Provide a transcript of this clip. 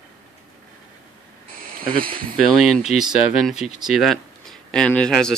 I have a Pavilion G7, if you can see that, and it has a